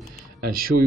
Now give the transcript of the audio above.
and show you.